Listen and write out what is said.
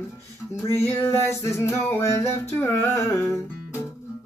And realize there's nowhere left to run.